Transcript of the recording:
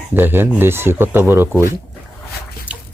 দেখেন দেশি কত বড় কই।